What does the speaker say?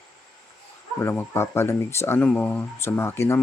Walang magpapalamig sa ano mo, sa makina.